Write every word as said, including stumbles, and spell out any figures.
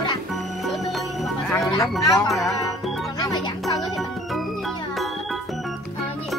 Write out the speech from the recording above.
Sữa tươi hoặc là sữa ăn giống một con rồi. Còn nếu mà giảm cân thì mình uống với uh, gì?